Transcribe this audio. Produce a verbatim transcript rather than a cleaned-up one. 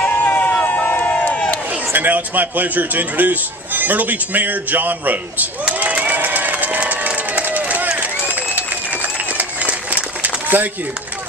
And now it's my pleasure to introduce Myrtle Beach Mayor John Rhodes. Thank you.